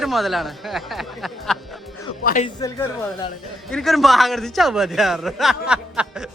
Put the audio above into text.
മുതലാണ്, പൈസക്ക് ഒരു മുതലാണ്. എനിക്കൊരു ഭാഗത്ത് ചമ്മതിയാറ്.